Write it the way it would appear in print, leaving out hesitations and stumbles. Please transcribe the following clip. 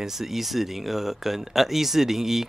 是1402跟1401。